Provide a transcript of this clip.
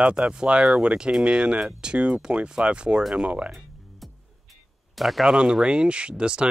Without that flyer, would have came in at 2.54 MOA. Back out on the range, this time.